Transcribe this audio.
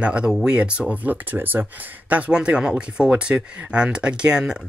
That other weird sort of look to it. So that's one thing I'm not looking forward to. And again,